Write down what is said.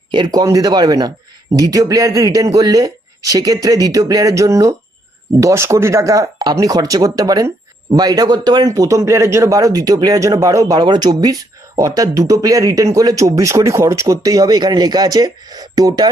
এর কম দিতে পারবে না। দ্বিতীয় প্লেয়ারকে রিটেন করলে সেক্ষেত্রে দ্বিতীয় প্লেয়ারের জন্য 10 কোটি টাকা আপনি খরচা করতে পারেন, বা এটা করতে পারেন, প্রথম প্লেয়ারের জন্য 12, দ্বিতীয় প্লেয়ারের জন্য 12, 12 12 24, অর্থাৎ দুটো প্লেয়ার রিটেন করলে 24 কোটি খরচ করতেই হবে। এখানে লেখা আছে টোটাল।